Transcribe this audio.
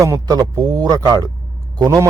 ಮುತ್ತಲ ಪೂರ ಕಾಡು. ಕೊನೊ.